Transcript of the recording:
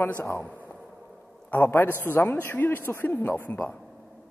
Man ist arm. Aber beides zusammen ist schwierig zu finden, offenbar.